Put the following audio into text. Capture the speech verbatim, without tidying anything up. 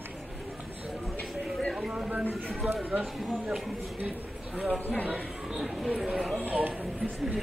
Ama ben şurada gazeteyi yapayım, şey yapayım.